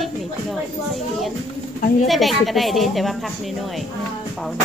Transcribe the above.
นี่พี่น้องใส่เหรียญ อันนี้ ใส่แบงก์ก็ได้เด้ แต่ว่าพับน้อยๆ กระเป๋า